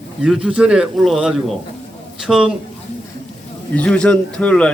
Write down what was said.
2주 전에 올라와가지고 처음 2주 전 토요일 날.